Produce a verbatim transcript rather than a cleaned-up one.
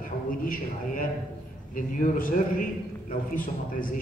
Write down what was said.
تحوليش العيان لل neurosurgery لو في somatization.